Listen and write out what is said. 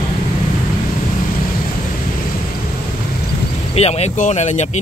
Cái dòng Eco này là nhập.